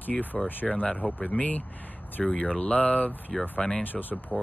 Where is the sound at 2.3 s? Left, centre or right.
Left.